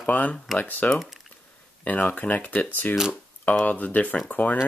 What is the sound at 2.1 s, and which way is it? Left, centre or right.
Speech, left.